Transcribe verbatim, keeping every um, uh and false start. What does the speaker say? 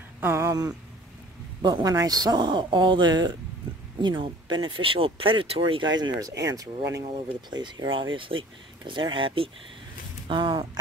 Um, but when I saw all the, you know, beneficial predatory guys, and there's ants running all over the place here, obviously, because they're happy. Uh,